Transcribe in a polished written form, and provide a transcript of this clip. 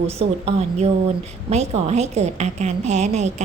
สูตรอ่อนโยน ไม่ก่อให้เกิดอาการแพ้ใน